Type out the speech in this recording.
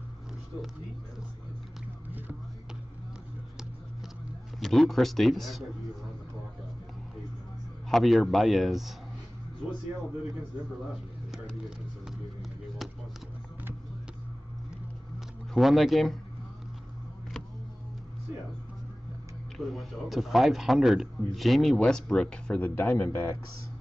There's still 8 minutes left. Blue Chris Davis. Act like you can run the clock out with 8 minutes left. Javier Baez. This is what Seattle did against Denver last week. They tried to get conservative and they gave all the points away. Who won that game? Seattle. But it went to To overtime. 500, Jamie Westbrook for the Diamondbacks.